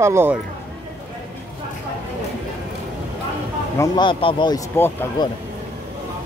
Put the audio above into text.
A loja. Vamos lá para Val Sport agora.